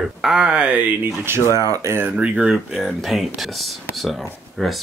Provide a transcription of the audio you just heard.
I need to chill out and regroup and paint this. So the rest.